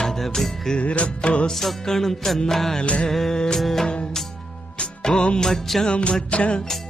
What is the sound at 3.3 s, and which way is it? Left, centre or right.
Music, left.